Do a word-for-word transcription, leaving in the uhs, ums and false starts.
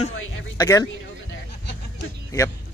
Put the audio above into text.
Again? Yep.